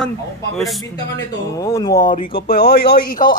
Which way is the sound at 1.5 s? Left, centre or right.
Centre.